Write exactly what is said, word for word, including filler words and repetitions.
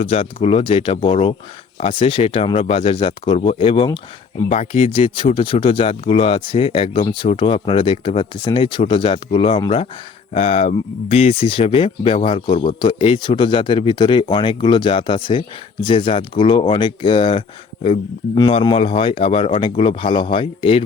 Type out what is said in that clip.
জাতগুলো যেটা বড় আছে সেটা আমরা বাজারজাত করব এবং বাকি যে ছোট ছোট জাতগুলো আছে, একদম ছোট, আপনারা দেখতে পাচ্ছেন, এই ছোট জাতগুলো আমরা বীজ হিসেবে ব্যবহার করব। তো এই ছোট জাতের ভিতরে অনেকগুলো জাত আছে, যে জাতগুলো অনেক নর্মাল হয়, আবার অনেকগুলো ভালো হয়। এর।